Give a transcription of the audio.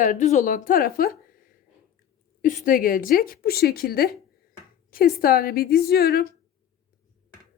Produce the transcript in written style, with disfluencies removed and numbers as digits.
Düz olan tarafı üste gelecek. Bu şekilde kestanemi diziyorum.